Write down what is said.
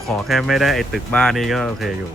ขอแค่ไม่ได้ไอ้ตึกบ้านนี่ก็โอเคอยู่